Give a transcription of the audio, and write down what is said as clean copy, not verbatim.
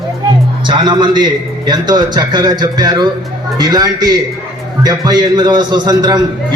చాలా మంది ఎంతో చక్కగా చెప్పారు. ఇలాంటి 78వ స్వతంత్రం.